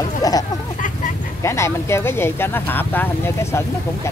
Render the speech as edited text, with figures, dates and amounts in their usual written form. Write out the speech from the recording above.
Cái này mình kêu cái gì cho nó hợp ta, hình như cái sửng nó cũng chặt.